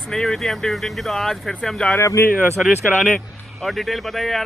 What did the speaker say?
नहीं हुई थी MT-15 की, तो आज फिर से हम जा रहे हैं अपनी सर्विस कराने। और डिटेल पता है यार।